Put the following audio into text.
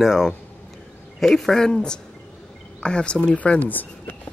Now. Hey friends! I have so many friends.